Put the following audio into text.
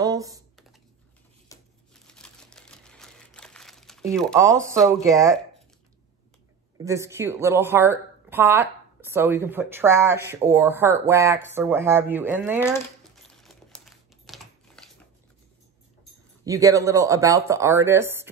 You also get this cute little heart pot, so you can put trash or heart wax or what have you in there. You get a little about the artist.